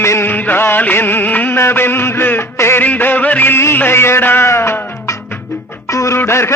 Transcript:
என்றால் என்னவென்று தெரிந்தவர் இல்லையடா. குருடர்கள்.